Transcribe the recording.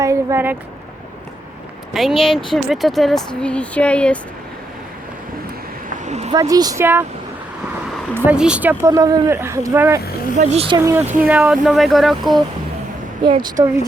Fajerwerek. A nie wiem, czy wy to teraz widzicie, jest 20 po nowym, 20 minut minęło od nowego roku. Nie wiem, czy to widzicie.